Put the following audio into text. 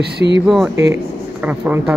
E raffrontato.